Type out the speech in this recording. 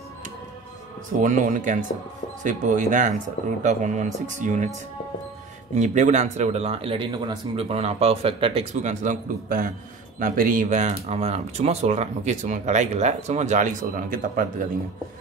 So 1 1 cancel. So இப்போது இதுதான் answer, root of 116 units. நீங்கள் இப்படியே கூட ஆன்சரை விடலாம், இல்லாட்டி இன்னும் கொஞ்சம் சிம்பிள் பண்ணுவேன். நான் பர்ஃபெக்டாக text book answer தான் கொடுப்பேன், நான் பெரிய இவன் அவன் அப்படி சும்மா சொல்கிறேன். ஓகே, சும்மா கலாய்க்கல, சும்மா ஜாலிக்கு சொல்கிறேன். ஓகே, தப்பாக எடுத்துக்காதீங்க.